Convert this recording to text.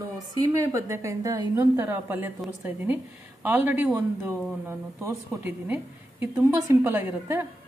ಸೀಮೆ ಬದನೆಕಾಯಿಂದ ಇನ್ನೊಂದು ಥರ ಪಲ್ಯ ತೋರಿಸ್ತಾ ಇದ್ದೀನಿ. ಆಲ್ರೆಡಿ ಒಂದು ನಾನು ತೋರಿಸ್ಕೊಟ್ಟಿದ್ದೀನಿ. ಇದು ತುಂಬ ಸಿಂಪಲಾಗಿರುತ್ತೆ.